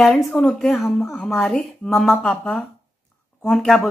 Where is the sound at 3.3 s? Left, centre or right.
Centre.